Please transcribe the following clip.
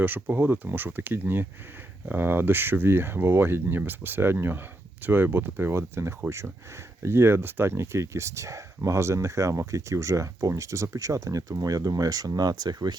Хорошу погоду, тому що в такі дні, дощові, вологі дні безпосередньо цю роботу проводити не хочу. Є достатня кількість магазинних рамок, які вже повністю запечатані, тому я думаю, що на цих